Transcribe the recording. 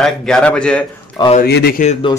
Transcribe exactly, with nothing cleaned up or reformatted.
ग्यारह बजे है। और ये देखिए दोस्तों।